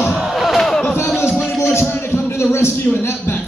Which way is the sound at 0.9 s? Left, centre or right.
Left.